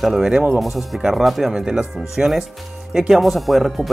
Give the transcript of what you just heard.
Lo veremos, vamos a explicar rápidamente las funciones y aquí vamos a poder recuperar.